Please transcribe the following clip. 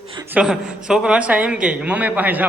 છોકરો હર્ષા એમ કે મમ્મી પાસે.